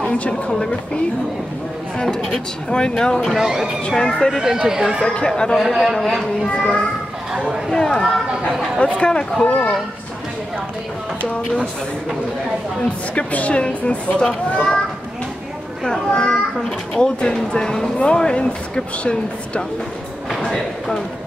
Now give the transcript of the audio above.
Ancient calligraphy, and it, oh wait, no, it translated into this. I don't even know what it means, but yeah, that's kind of cool. It's all this inscriptions and stuff that are from olden days. More inscription stuff.